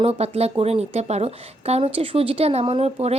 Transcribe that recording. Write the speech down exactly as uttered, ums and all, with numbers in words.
পাতলা করে নিতে পারো, কারণ হচ্ছে সুজিটা নামানোর পরে।